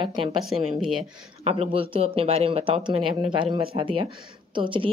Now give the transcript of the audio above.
Campus MMV है। आप लोग बोलते हो अपने बारे में बताओ, तो मैंने अपने बारे में बता दिया। तो चलिए।